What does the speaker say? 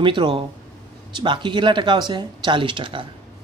મિત્રો, બાકી કેટલા ટકા આવશે? 40%.